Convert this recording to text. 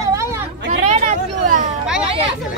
Carrera, Vaya.